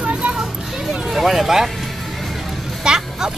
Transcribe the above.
You want it back? That okay.